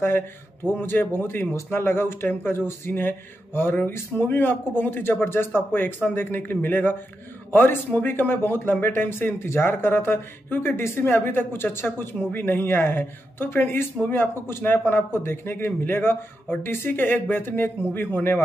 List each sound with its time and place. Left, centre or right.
0.7 s a man's voice: left